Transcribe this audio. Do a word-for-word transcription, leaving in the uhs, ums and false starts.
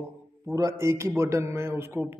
पूरा एक ही बटन में उसको।